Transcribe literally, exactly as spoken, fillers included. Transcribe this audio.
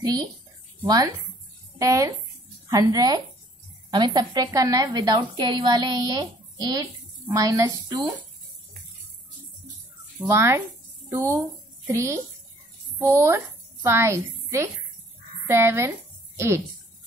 Three, one, ten, hundred. हमें subtract करना है, विदाउट कैरी वाले हैं ये। Eight minus two, one two three four five six seven eight.